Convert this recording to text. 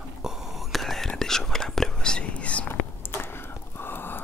Oh, galera, deixa eu falar pra vocês. Oh,